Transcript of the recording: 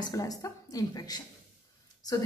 As well as the infection. So